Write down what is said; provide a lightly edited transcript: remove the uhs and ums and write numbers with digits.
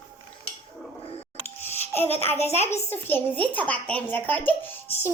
Evet arkadaşlar, biz suflemizi tabaklarımıza koyduk. Şimdi